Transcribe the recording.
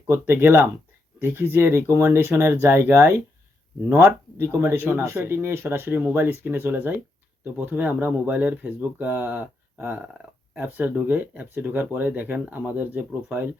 করতে গেলাম, দেখি যে রিকমেন্ডেশনের জায়গায় not recommendation. বিষয়টি নিয়ে সরাসরি মোবাইল স্ক্রিনে চলে যাই। তো প্রথমে আমরা মোবাইলের ফেসবুক অ্যাপসে ঢোকার পরে দেখেন আমাদের যে প্রোফাইল।